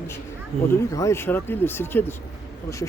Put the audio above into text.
O da diyor ki hayır şarap değildir, sirkedir. O da